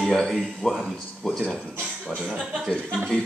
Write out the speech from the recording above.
What happened? What did happen? I don't know. He did. He